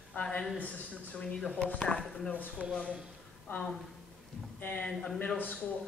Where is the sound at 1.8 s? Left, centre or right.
Centre.